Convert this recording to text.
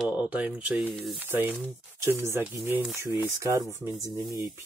O tajemniczym zaginięciu jej skarbów, między innymi jej